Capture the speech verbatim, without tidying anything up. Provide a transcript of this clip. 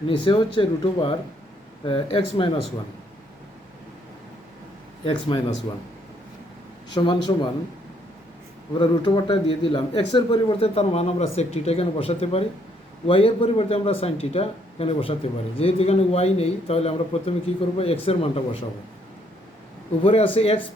নিচে হচ্ছে root over x minus one x minus one সমান সমান আমরা রুট ওভারটা দিয়ে দিলাম। এক্সের পরিবর্তে তার মান আমরা সেক টিটা এখানে বসাতে পারি, ওয়াই এর পরিবর্তে আমরা সাইন টিটা এখানে বসাতে পারি। যেহেতু এখানে ওয়াই নেই, তাহলে আমরা প্রথমে কী করবো? এক্সের মানটা বসাবো। উপরে আছে এক্স।